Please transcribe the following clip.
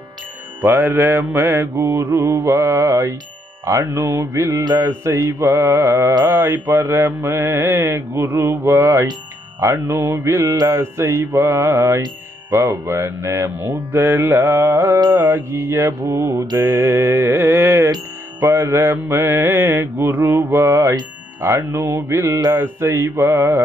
பரம குருவாய் அணுவில் அசைவாய், பரம குருவாய் அணுவில் அசைவாய், பவன முதலாகிய பூத பரம குருவாய் அணுவில் அசைவாய்.